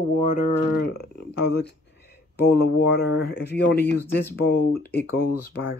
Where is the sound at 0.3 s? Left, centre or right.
Left.